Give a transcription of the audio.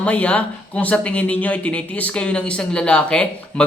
Kung sa tingin ninyo ay tinitiis kayo ng isang lalaki,